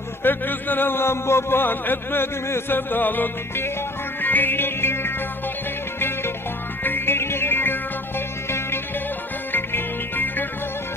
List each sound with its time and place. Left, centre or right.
0.2 s speech: left
4.2 s music: left